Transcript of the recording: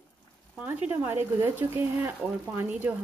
5 minute हमारे गुजर चुके हैं और पानी जो।